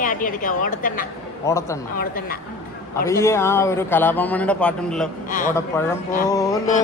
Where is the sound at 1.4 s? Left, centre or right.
Centre.